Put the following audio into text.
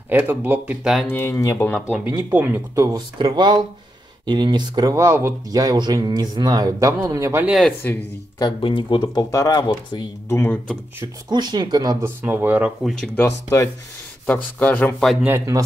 Этот блок питания не был на пломбе. Не помню, кто его вскрывал или не вскрывал, вот я уже не знаю. Давно он у меня валяется, как бы не года полтора, вот, и думаю, так что-то скучненько, надо снова аэрокульчик достать, так скажем, поднять.